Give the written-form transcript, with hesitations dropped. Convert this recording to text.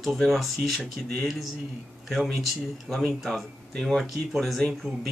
Estou vendo a ficha aqui deles e realmente lamentável. Tem um aqui, por exemplo, o.